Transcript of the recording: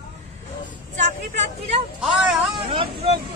চাকরি প্রার্থীরা।